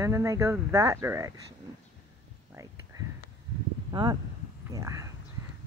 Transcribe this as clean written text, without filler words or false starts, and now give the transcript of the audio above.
And then they go that direction. Like, not, yeah.